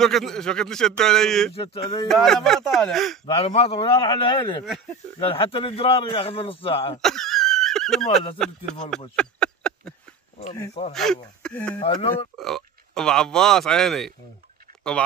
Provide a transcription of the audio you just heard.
شو وقت نشدتوا علي؟ نشدت علي. بعد ما طالع. بعد ما طالع ولا راح لهلك. قال حتى الدرار ياخذ نص ساعة. في ما لا سد التليفون بوجهي. والله صالح الله. أبو عباس عيني. أبو.